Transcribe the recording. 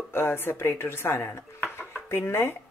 Separate ഒരു സാധനമാണ്. പിന്നെ